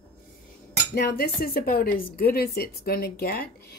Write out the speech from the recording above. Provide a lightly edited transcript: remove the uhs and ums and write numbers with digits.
Now this is about as good as it's going to get.